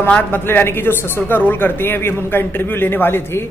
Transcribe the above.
मतलब यानी कि जो ससुर का रोल करते हैं, अभी हम उनका इंटरव्यू लेने वाले थे।